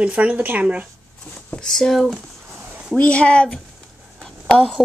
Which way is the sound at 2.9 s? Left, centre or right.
Left.